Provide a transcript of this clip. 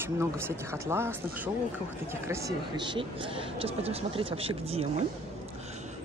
Очень много всяких атласных, шелковых, таких красивых вещей. Сейчас пойдем смотреть вообще, где мы.